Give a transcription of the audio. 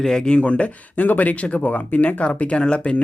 രേഖയും കൊണ്ട് നിങ്ങൾക്ക് പരീക്ഷയ്ക്ക് പോകാം. പിന്നെ കറപ്പിക്കാനുള്ള പെന്നും.